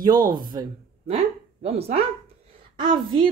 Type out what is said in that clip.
Iyov, né? Vamos lá? A vida.